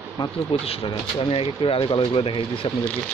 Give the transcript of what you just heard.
মাত্র 2500 টাকা। তো আমি এক এক করে আরেক কালারগুলো দেখাই দিচ্ছি আপনাদেরকে।